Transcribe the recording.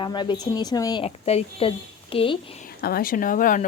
আমরা বেছে নিয়েছিলাম এই 1 তারিখটাকেই আমার সোনা বাবার।